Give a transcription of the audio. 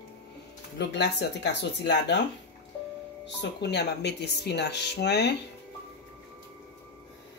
Dlo glase an te ka soti ladan. So kounye a m ap mete spinach mwen.